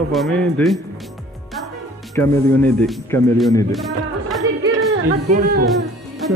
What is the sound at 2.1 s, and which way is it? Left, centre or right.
A man's voice, centre.